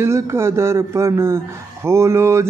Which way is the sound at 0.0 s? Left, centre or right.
Right.